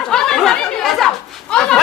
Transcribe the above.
নিয়ে যাও।